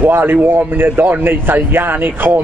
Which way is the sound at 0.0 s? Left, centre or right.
Right.